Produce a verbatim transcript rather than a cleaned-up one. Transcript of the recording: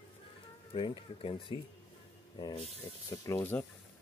Print you can see, and it's a close-up.